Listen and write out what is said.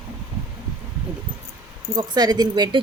ఇది ఇంకొకసారి దీనికి పెట్టి.